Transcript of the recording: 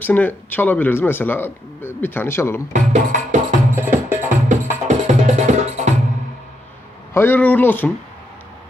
Hepsini çalabiliriz. Mesela bir tane çalalım. Hayırlı uğurlu olsun.